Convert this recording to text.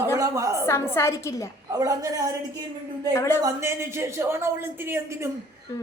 സംസാരിക്കില്ല. അവളങ്ങനെ ആരടിക്കുകയും മിണ്ടൂല. ഇവിടെ വന്നതിന് ശേഷമാണ് അവൾ ഇത്തിരിയെങ്കിലും.